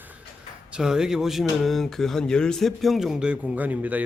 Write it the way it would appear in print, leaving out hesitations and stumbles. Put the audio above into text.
자, 여기 보시면은 그 한 13평 정도의 공간입니다.